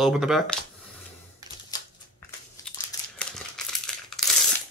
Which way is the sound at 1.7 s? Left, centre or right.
Centre.